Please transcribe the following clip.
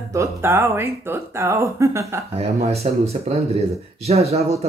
Total, hein? Total. Aí a Márcia Lúcia pra Andresa. Já já voltaremos.